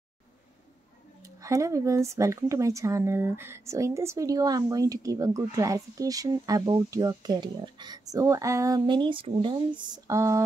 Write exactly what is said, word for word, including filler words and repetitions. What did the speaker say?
Hello viewers, welcome to my channel. So in this video I'm going to give a good clarification about your career. So uh, many students uh,